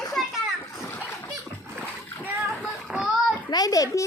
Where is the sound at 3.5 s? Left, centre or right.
Left.